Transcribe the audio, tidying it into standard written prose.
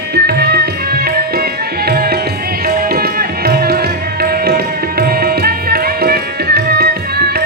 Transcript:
ಶ್ರೇಷ್ಠ.